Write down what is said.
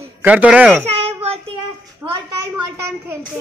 कर तो रहे हो। हमेशा ये बोलती है whole time खेलते।